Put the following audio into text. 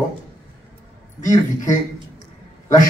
Dirvi che la